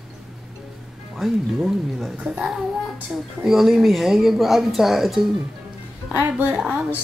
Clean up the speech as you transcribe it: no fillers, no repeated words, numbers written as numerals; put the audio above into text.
Why you doing me like that? Cause I don't want to. You gonna leave me hanging, bro? I be tired too. Alright, but I was.